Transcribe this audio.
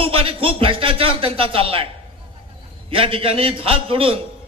खूप आणि खूप भ्रष्टाचार त्यांचा चाललाय. या ठिकाणी हात जोडून.